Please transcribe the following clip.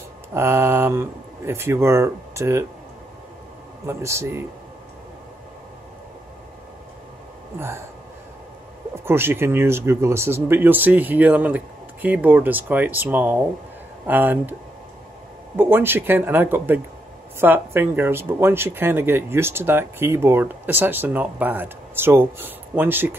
If you were to, let me see. Of course you can use Google Assistant, but you'll see here, I mean, the keyboard is quite small, but once you can, and I've got big fat fingers, but once you kind of get used to that keyboard, it's actually not bad. So once you